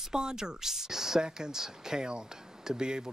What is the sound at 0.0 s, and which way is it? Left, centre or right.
Speech, right.